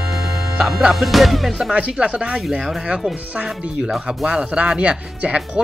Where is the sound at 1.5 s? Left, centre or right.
Centre.